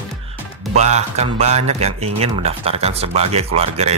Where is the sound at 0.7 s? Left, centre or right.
Centre.